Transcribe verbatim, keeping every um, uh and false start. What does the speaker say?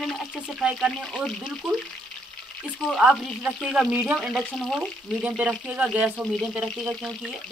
अच्छे से फ्राई करने और बिल्कुल इसको आप रखिएगा मीडियम, इंडक्शन हो मीडियम पे रखिएगा, गैस हो मीडियम पे रखिएगा, क्योंकि ये।